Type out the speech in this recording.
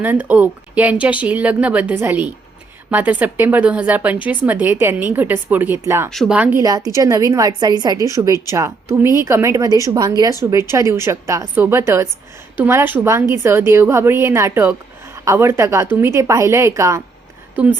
आनंद okay यांच्याशी लग्नबद्ध झाली. मात्र सप्टेंबर 2025मध्ये त्यांनी घटस्फोट घेतला. शुभांगीला तिच्या नवीन वाटचालीसाठी शुभेच्छा. तुम्हीही कमेंटमध्ये शुभांगीला शुभेच्छा देऊ शकता. सोबतच तुम्हाला शुभांगीचं देवबाभळी हे नाटक आवडतं का? तुम्ही ते पाहिलंय का? तुमचं